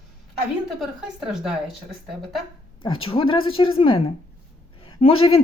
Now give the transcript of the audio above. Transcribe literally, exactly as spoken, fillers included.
А він тепер хай страждає через тебе, так? А чого одразу через мене? Може, він